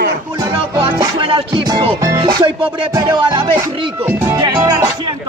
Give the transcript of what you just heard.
Por culo loco, así suena el hip hop. Soy pobre pero a la vez rico. Bien, mira, lo siento.